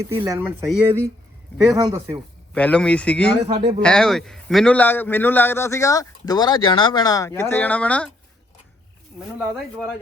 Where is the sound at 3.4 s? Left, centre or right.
Centre.